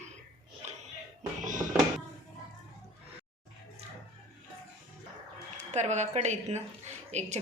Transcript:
तर बघा, कढईतनं एक.